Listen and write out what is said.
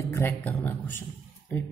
Crack करना question, right.